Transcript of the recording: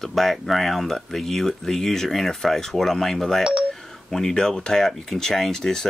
The background, the user interface. What I mean by that, when you double tap, you can change this.